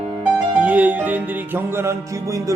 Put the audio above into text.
이에 유대인들이 경건한 귀부인들.